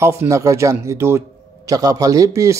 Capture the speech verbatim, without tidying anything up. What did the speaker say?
Half Nagarjan এইটো জাগা ফালে বি।